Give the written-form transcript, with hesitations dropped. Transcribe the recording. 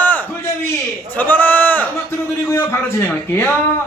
돌잡이 잡아라! 음악 틀어드리고요. 바로 진행할게요.